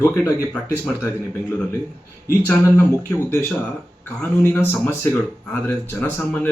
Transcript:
Advocate ಆಗಿ practice ಮಾಡ್ತಾ ಇದ್ದೀನಿ ಬೆಂಗಳೂರಲ್ಲಿ. ಈ ಚಾನೆಲ್ನ ಮುಖ್ಯ ಉದ್ದೇಶ ಕಾನೂನಿನ ಸಮಸ್ಯೆಗಳು, ಆದರೆ ಜನಸಾಮಾನ್ಯರಿಗೆ.